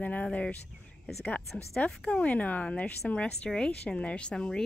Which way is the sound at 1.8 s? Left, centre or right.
Centre.